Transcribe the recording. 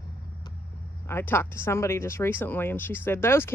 I talked to somebody just recently and she said those